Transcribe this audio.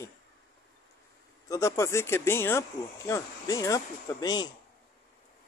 Então dá para ver que é bem amplo, aqui, ó, bem amplo, tá bem.